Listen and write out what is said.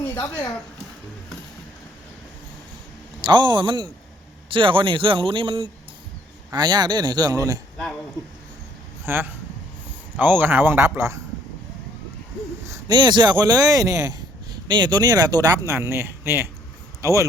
นี่ดับเลยครับ เอ้ามันเสื้อคนนี้เครื่องรุ่นนี้มันหายากเด้นี่เครื่องรุ่นนี้ ล่างไว้ ฮะเอาก็หาวังดับเหรอ นี่เสื้อคนเลยนี่ นี่ตัวนี้แหละตัวดับนั่นนี่นี่เอาไว้